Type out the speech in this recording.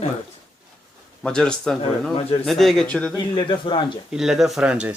Evet. Macaristan koyunu. Evet, Macaristan Ne diye geçiyor dedin? İlle de Franca. İlle de Franca.